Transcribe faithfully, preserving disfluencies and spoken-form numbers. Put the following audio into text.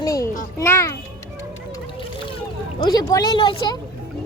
না, ওই যে বলেই লইছে।